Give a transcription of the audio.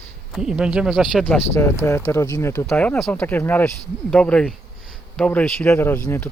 I będziemy zasiedlać te rodziny tutaj. One są takie w miarę dobrej sile te rodziny tutaj.